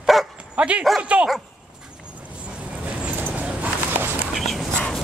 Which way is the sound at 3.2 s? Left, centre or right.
Right.